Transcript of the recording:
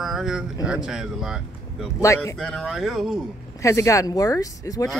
Around here, I changed a lot. The boy standing right here, who? Has it gotten worse? Is what you're